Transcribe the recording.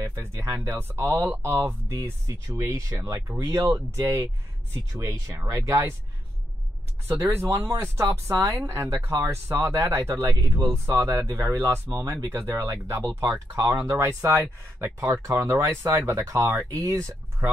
FSD handles all of this situation, like real day situation, right guys? So there is one more stop sign, and the car saw that. I thought like it will saw that at the very last moment because there are like double parked car on the right side, like parked car on the right side, but the car is